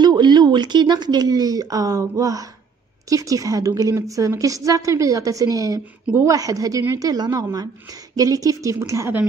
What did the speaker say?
الأول كي داق قال لي واه كيف كيف هادو، قال لي ما كاينش تزعقي بيا، عطيتيني goût واحد، هادي نوتيلا normal. قال لي كيف كيف، قلت له أبا.